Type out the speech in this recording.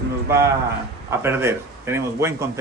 Nos va a perder. Tenemos buen contenido.